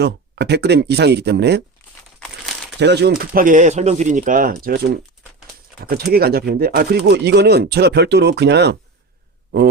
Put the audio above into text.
100g 이상이기 때문에. 제가 지금 급하게 설명드리니까 제가 좀 약간 체계가 안 잡히는데, 그리고 이거는 제가 별도로 그냥